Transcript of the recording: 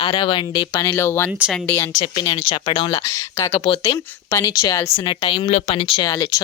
అరవండి, పనిలో వంచండి అని చెప్పి నేను చెప్పడంలా. కాకపోతే పని చేయాల్సిన టైంలో పని చేయాలి.